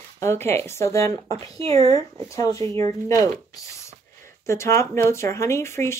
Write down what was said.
Okay, so then up here, it tells you your notes. The top notes are honey,